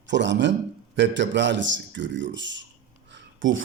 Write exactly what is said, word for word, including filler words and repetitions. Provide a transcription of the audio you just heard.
Foramen vertebralis'i görüyoruz. Bu.